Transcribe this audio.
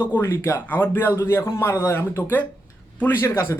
করলি কা? আমার বিড়াল যদি এখন মারা যায় আমি তোকে পুলিশের কাছে।